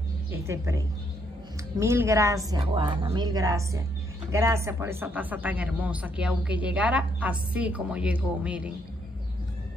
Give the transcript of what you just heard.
Este spray. Mil gracias, Juana, mil gracias. Gracias por esa taza tan hermosa que aunque llegara así como llegó, miren.